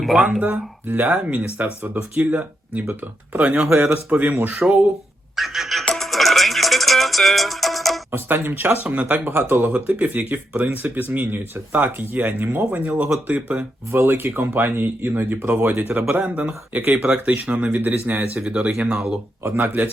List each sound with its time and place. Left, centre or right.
0.0 s speech: centre
0.3 s speech: centre
0.9 s speech: right
5.4 s a sound: centre
5.9 s music: centre
8.1 s speech: right
13.9 s speech: right